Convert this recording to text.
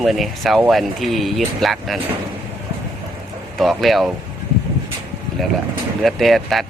มื้อนี้เสาอันที่ยึดหลักนั่น ตอกแล้ว แล้วก็เหลือแต่ตัด